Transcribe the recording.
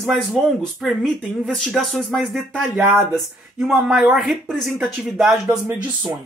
Mais longos permitem investigações mais detalhadas e uma maior representatividade das medições.